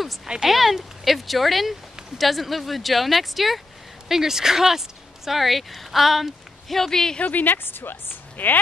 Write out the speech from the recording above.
I do. And if Jordan doesn't live with Joe next year, fingers crossed, sorry, he'll be next to us. Yeah.